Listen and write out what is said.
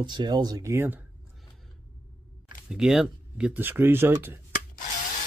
Cells again. Again, get the screws out.